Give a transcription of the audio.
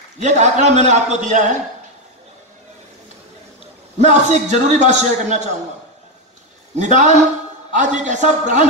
ये एक आंकड़ा मैंने आपको दिया है। मैं आपसे एक जरूरी बात शेयर करना चाहूंगा। निदान आज एक ऐसा ब्रांड।